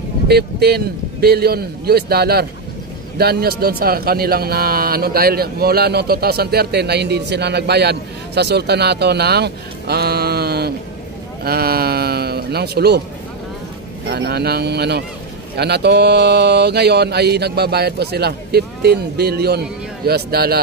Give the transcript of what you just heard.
15 billion US dollar danyos doon sa kanilang na ano, dahil mula noong 2013 na hindi sila nagbayad sa sultanato ng Sulu. Ng ano yan na to, ngayon ay nagbabayad po sila 15 billion US dollar.